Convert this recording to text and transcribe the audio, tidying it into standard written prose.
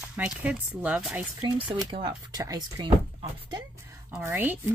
My kids love ice cream, so we go out to ice cream often. All right.